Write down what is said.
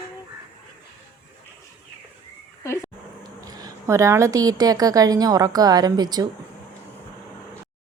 ഒരാൾ തീറ്റയൊക്കെ കഴിഞ്ഞ് ഉറക്കം ആരംഭിച്ചു.